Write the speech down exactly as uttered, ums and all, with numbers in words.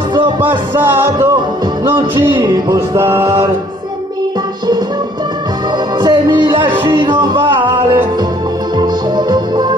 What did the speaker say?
Nostro passato non ci può stare. Se mi lasci non vale. Se mi lasci non vale.